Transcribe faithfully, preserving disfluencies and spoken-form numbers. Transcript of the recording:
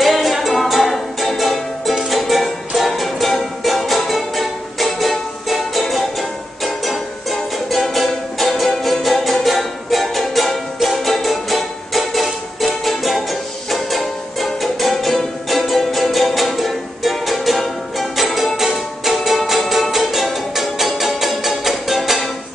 In your heart.